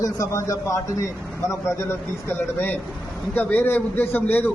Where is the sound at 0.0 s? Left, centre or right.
Left.